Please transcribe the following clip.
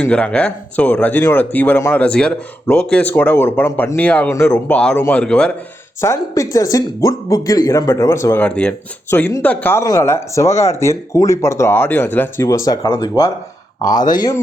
இருக்குங்கிறாங்க. ஸோ ரஜினியோட தீவிரமான ரசிகர், லோகேஷ் கூட ஒரு படம் பண்ணி ஆகணும்னு ரொம்ப ஆர்வமாக இருக்கவர், சன் பிக்சர்ஸின் குட் புக்கில் இடம்பெற்றவர் சிவகார்த்திகேயன். ஸோ இந்த காரணங்களால் சிவகார்த்திகேயன் கூலி படத்தோட ஆடியோ லான்ச்சில் சீஃப் கெஸ்ட்டாக கலந்துக்குவார். அதையும்